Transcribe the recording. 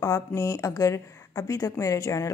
आपने अगर अभी तक मेरे चैनल।